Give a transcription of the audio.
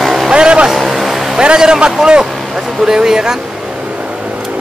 Bayar ya, Bos. Bayar aja udah 40. Kasih Bu Dewi ya kan.